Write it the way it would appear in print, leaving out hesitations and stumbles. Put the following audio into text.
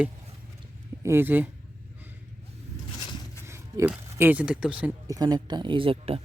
এই যে দেখতে পাচ্ছেন এখানে একটা, এই যে একটা।